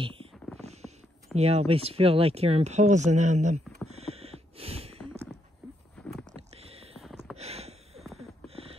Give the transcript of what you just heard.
You always feel like you're imposing on them.